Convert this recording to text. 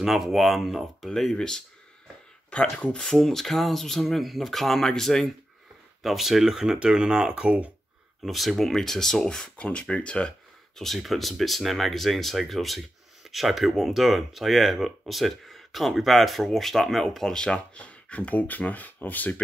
Another one, I believe it's Practical Performance Cars or something, another car magazine. They're obviously looking at doing an article and obviously want me to sort of contribute to obviously putting some bits in their magazine so they can obviously show people what I'm doing. So yeah, but I said, can't be bad for a washed up metal polisher from Portsmouth. Obviously.